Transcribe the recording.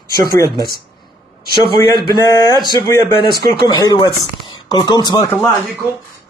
شوفوا يا البنات، شوفوا يا البنات، شوفوا يا بنات، كلكم حلوات، كلكم تبارك الله عليكم.